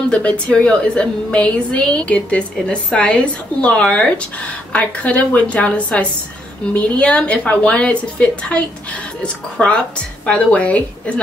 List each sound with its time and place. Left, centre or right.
0.1 s a woman's voice: centre